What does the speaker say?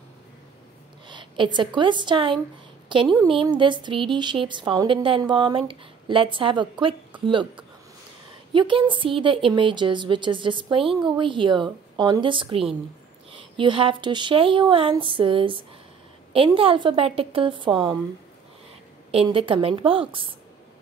It's a quiz time. Can you name these 3D shapes found in the environment? Let's have a quick look. You can see the images which is displaying over here on the screen. You have to share your answers in the alphabetical form in the comment box.